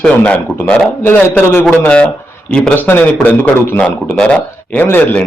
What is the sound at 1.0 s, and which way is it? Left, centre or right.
Speech, left.